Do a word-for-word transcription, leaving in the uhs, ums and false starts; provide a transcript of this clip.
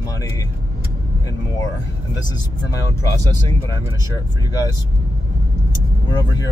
Money, and more. And this is for my own processing, but I'm gonna share it for you guys. We're over here.